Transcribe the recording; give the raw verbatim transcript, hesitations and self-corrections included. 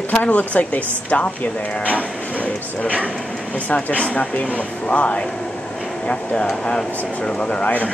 It kind of looks like they stop you there, actually, instead of... It's not just not being able to fly. You have to have some sort of other item.